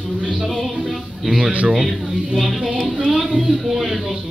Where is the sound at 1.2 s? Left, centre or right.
Centre.